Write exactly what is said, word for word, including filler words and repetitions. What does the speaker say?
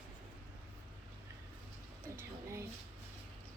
เปิดแถวแรก